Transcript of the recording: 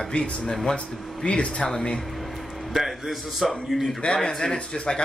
Beats, and then once the beat is telling me that this is something you need to write to, then it's just like.